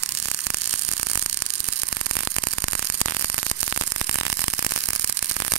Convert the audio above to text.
(no speech)